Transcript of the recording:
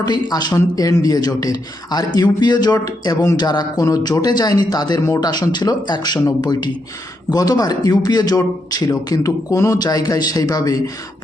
আসন এনডিএ জোটের, আর ইউপিএ জোট এবং যারা কোনো জোটে যায়নি তাদের মোট আসন ছিল 190টি। গতবার ইউপিএ জোট ছিল, কিন্তু কোনো জায়গায় সেইভাবে।